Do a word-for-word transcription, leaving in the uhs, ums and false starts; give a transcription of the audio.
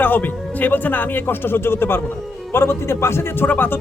হবে। সে বলছে না, আমি এই কষ্ট সহ্য করতে পারবো না। পরবর্তীতে পাশে যে ছোট পাথর।